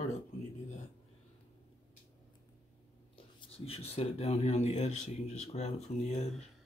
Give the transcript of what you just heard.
Up when you do that. So you should set it down here on the edge so you can just grab it from the edge.